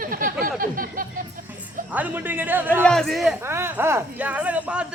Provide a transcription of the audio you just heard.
அது மட்டும் கிடையாது. கிடையாது. ஆ, என் அழகை பார்த்து.